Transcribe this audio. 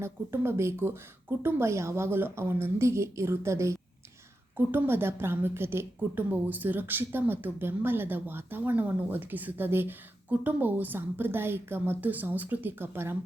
ಕುಟುಂಬ ಬೇಕು. ಕುಟುಂಬ ಯಾವಾಗಲೂ ಅವನೊಂದಿಗೆ ಇರುತ್ತದೆ. ಕುಟುಂಬದ ಪ್ರಾಮುಖ್ಯತೆ: ಕುಟುಂಬವು ಸುರಕ್ಷಿತ ಮತ್ತು ಬೆಂಬಲದ ವಾತಾವರಣವನ್ನು ಒದಗಿಸುತ್ತದೆ. ಕುಟುಂಬವು ಸಾಂಪ್ರದಾಯಿಕ ಮತ್ತು ಸಾಂಸ್ಕೃತಿಕ.